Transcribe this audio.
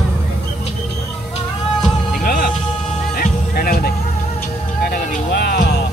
ଦେଖ, କାଟା ଦେଖ, କାଟା। ୱାଓ।